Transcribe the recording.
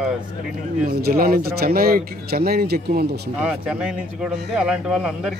Screening మన జిల్లా నుంచి చెన్నై నుంచి ఎక్కువ మంది వస్తుంటారు. చెన్నై నుంచి కూడా ఉంది. అలాంటి వాళ్ళందరికీ.